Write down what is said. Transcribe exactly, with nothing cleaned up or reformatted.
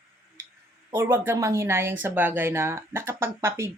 Or wag kang manghinayang sa bagay na nakapagpapi,